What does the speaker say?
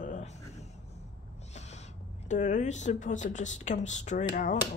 Are you supposed to just come straight out?